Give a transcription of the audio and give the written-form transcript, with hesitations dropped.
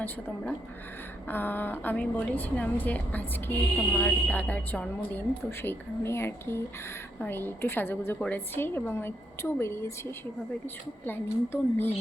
আছো তোমরা? আমি বলেছিলাম যে আজকে তোমার দাদার জন্মদিন, তো সেই কারণেই আর কি একটু সাজুগুজু করেছি এবং একটু বেরিয়েছি। সেভাবে কিছু প্ল্যানিং তো নেই।